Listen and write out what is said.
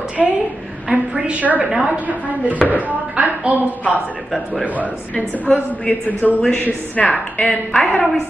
I'm pretty sure, but now I can't find the TikTok. I'm almost positive that's what it was. And supposedly it's a delicious snack. And I had always